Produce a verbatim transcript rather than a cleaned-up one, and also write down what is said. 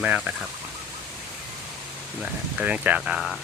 มากนะครับ นะฮะก็เนื่องจากอ่า